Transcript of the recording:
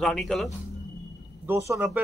Rani colour 290।